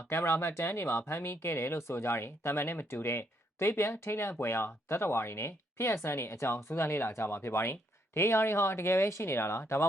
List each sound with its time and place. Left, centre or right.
0.1 s speech: left